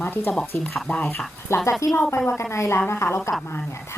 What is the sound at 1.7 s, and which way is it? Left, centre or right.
A woman's voice, left.